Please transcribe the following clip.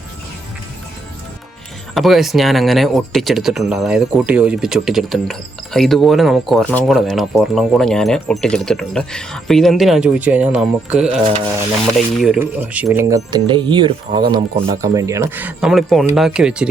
അപ്പോൾ ഗൈസ്, ഞാൻ അങ്ങനെ ഒട്ടിച്ചെടുത്തിട്ടുണ്ട്. അതായത് കൂട്ടി യോജിപ്പിച്ച് ഒട്ടിച്ചെടുത്തിട്ടുണ്ട്. ഇതുപോലെ നമുക്ക് ഒരെണ്ണം കൂടെ വേണം. അപ്പോൾ ഒരെണ്ണം കൂടെ ഞാൻ ഒട്ടിച്ചെടുത്തിട്ടുണ്ട്. അപ്പോൾ ഇതെന്തിനാണെന്ന് ചോദിച്ചു കഴിഞ്ഞാൽ നമുക്ക് നമ്മുടെ ഈ ഒരു ശിവലിംഗത്തിന്റെ ഈ ഒരു ഭാഗം നമുക്ക് ഉണ്ടാക്കാൻ വേണ്ടിയാണ്. നമ്മളിപ്പോൾ ഉണ്ടാക്കി.